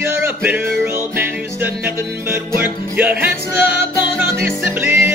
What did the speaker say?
You're a bitter old man who's done nothing but work. Your hands to the bone on the assembly.